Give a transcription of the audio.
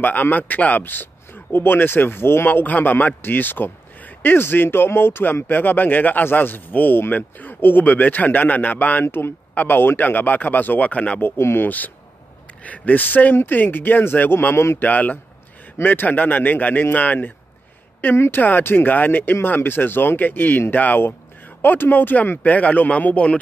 Ama-clubs, ubone sevuma ukuhamba ama-disco, izinto uma uthi uyambheka bangeke azazivume ukube bethandana nabantu abawontanga bakhe abazokwakha nabo umuzi. The same thing kuyenzeka umama omdala methandana nengane encane, imthathe ingane imhambise zonke izindawo. Othi uma uthi uyambheka lo mama ubona.